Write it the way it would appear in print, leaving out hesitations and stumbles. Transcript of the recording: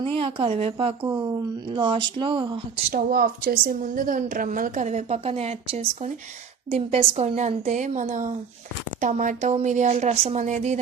ఆ కరివేపాకు లాస్ట్లో స్టవ్ ఆఫ్ చేసే ముందు 2 రెమ్మల కరివేపాకుని యాడ్ చేసుకొని దింపేసుకోండి. అంతే, మన టమాటో మిరియాల రసం అనేది.